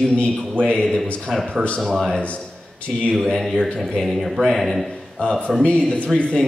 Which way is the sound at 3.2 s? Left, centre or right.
Centre.